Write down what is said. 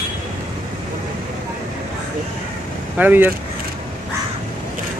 Madam here.